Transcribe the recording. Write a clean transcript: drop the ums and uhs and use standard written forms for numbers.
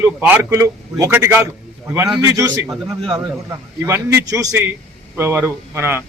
పార్కులు ఒకటి కాదు, ఇవన్నీ చూసి వారు మన.